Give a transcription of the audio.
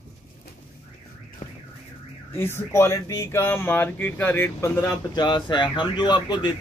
इस क्वालिटी का मार्केट का रेट 1550 है, हम जो आपको देते।